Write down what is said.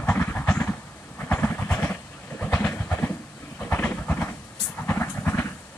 (no speech)